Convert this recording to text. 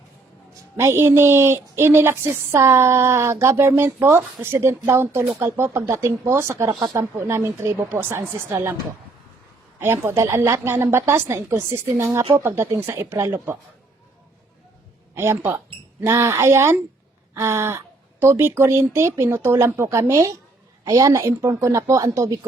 May inilapsis sa government po, president down to local po, pagdating po sa karapatan po namin tribo po sa ancestral land po. Ayan po, dahil ang lahat nga ng batas na inconsistent na nga po pagdating sa IPRA law po. Ayan po. Na ayan, tubig kuryente, pinutulan po kami. Ayan, na-inform ko na po ang tubig.